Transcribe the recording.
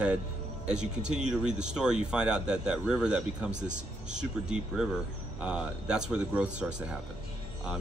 As you continue to read the story, you find out that that river that becomes this super deep river, that's where the growth starts to happen.